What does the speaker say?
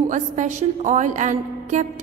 A special oil and kept.